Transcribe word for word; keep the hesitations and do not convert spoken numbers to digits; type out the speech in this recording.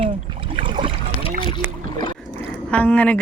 അങ്ങനെ.